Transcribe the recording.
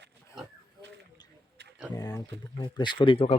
Yan, may presko dito.